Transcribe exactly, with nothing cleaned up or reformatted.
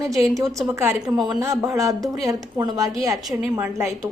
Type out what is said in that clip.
ಜಯಂತ್ಯೋತ್ಸವ ಕಾರ್ಯಕ್ರಮವನ್ನು ಬಹಳ ಅದ್ದೂರಿ, ಅರ್ಥಪೂರ್ಣವಾಗಿ ಆಚರಣೆ ಮಾಡಲಾಯಿತು.